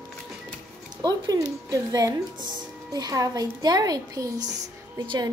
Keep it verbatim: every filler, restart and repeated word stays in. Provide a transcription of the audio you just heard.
Open the vents. We have a dairy piece which I